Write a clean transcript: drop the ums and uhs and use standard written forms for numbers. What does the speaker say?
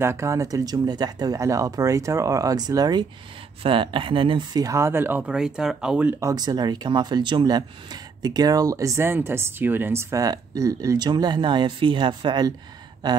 كانت الجملة تحتوي على operator or auxiliary، فإحنا ننفي هذا ال operator أو ال auxiliary، كما في الجملة the girl isn't a student. فالجملة هنا فيها فعل.